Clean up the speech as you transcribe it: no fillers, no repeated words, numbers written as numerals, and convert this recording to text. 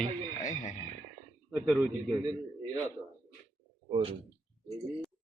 হ্যাঁ হ্যাঁ। ওই তো রুই। ওই রুই।